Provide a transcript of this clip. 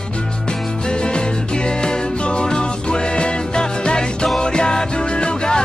El viento nos cuenta la historia de un lugar.